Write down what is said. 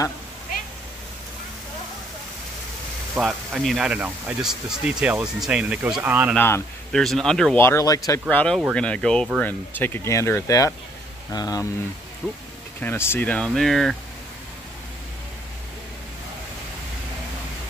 But I mean, I don't know. This detail is insane, and it goes on and on. There's an underwater-like type grotto. We're gonna go over and take a gander at that. Kind of see down there.